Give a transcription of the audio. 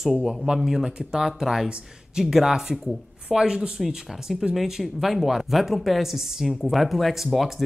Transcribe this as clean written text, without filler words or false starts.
Uma mina que tá atrás de gráfico, foge do Switch, cara. Simplesmente vai embora. Vai para um PS5, vai para um Xbox.